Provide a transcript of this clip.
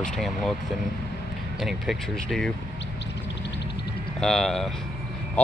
First-hand look than any pictures do.